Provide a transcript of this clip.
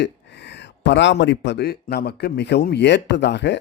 பராமரிப்பது நமக்கு மிகவும் ஏற்றதாக.